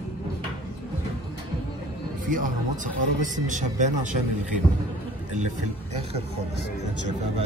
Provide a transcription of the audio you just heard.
في اهرامات سقارة بس مش هتبان عشان الغيمة اللي في الآخر خالص، انت شايفاها بقى.